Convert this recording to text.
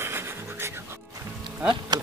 Hah?